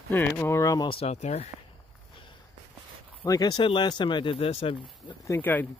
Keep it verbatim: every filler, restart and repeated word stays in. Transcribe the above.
All right, well, we're almost out there. Like I said last time I did this, I think I'd